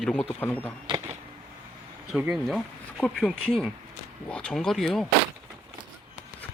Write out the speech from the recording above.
이런 것도 파는구나. 저기는요, 스콜피온 킹. 와, 정갈이에요.